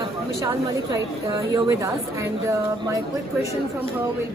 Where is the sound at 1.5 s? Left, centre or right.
Centre.